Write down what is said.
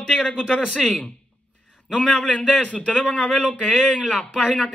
Tigres que ustedes siguen. No me hablen de eso. Ustedes van a ver lo que es en la página.